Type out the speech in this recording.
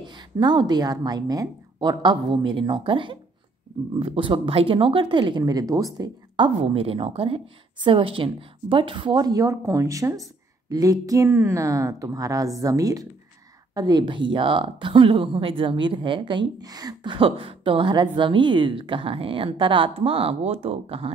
Now they are my man, और अब वो मेरे नौकर हैं। उस वक्त भाई के नौकर थे लेकिन मेरे दोस्त थे, अब वो मेरे नौकर हैं। Sebastian, but for your conscience, लेकिन तुम्हारा ज़मीर, अरे भैया तुम लोगों में ज़मीर है कहीं? तो तुम्हारा ज़मीर कहाँ है, अंतरात्मा वो तो कहाँ।